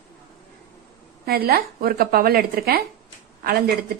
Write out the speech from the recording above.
நான் இதில் 1 கப் அவல் எடுத்திருக்கேன். அளந்து எடுத்துட்டு.